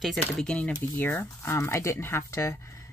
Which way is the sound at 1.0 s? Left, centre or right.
Left.